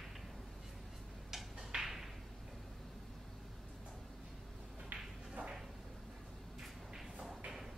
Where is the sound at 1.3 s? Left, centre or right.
Centre.